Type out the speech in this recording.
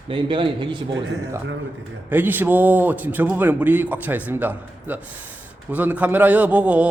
메인 배관이 125 그랬습니까? 그런 것 같아요. 125 지금 저 부분에 물이 꽉 차 있습니다. 그래서 우선 카메라 열어보고.